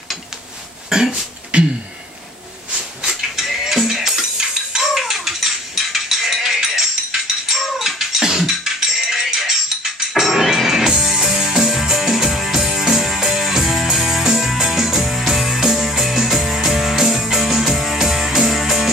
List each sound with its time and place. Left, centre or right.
0.8 s speech: centre
1.1 s a sound: right
3.3 s music: centre